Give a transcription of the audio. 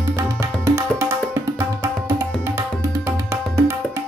(no speech)